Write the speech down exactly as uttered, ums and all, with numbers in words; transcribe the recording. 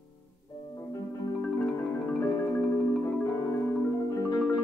(no speech)